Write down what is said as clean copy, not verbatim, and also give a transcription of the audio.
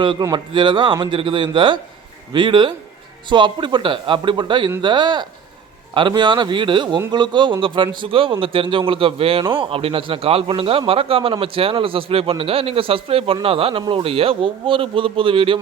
மத்தியில் தான் அமைஞ்சிருக்குது இந்த வீடு. ஸோ அப்படிப்பட்ட இந்த அருமையான வீடு உங்களுக்கோ உங்கள் ஃப்ரெண்ட்ஸுக்கோ உங்கள் தெரிஞ்சவங்களுக்கோ வேணும் அப்படின்னாச்சுன்னா கால் பண்ணுங்கள். மறக்காமல் நம்ம சேனலை சப்ஸ்கிரைப் பண்ணுங்கள். நீங்கள் சப்ஸ்கிரைப் பண்ணால் தான் நம்மளுடைய ஒவ்வொரு புது புது வீடியோ.